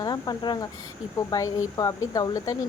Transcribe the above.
தான் பண்ணுறாங்க. இப்போ அப்படி தௌலத்தாக.